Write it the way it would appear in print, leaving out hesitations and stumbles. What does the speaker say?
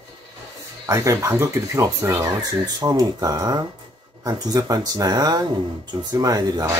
아직까지 반격기도 필요 없어요. 지금 처음이니까 한 두세 판 지나야 좀 쓸만한 애들이 나와요.